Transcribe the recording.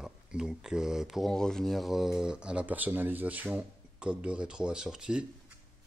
Donc pour en revenir à la personnalisation, coque de rétro assortie.